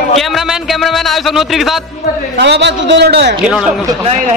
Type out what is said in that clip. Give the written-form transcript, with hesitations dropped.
Cameraman Ayush Agnihotri के साथ। हमारे पास तो दो लोटो है।